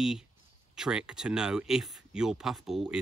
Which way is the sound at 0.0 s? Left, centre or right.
Centre.